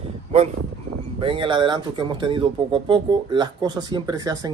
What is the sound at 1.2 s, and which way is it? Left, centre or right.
Speech, centre.